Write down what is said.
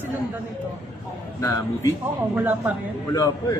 Sinundan nito? Na movie? Oo, wala pa rin. Wala pa eh.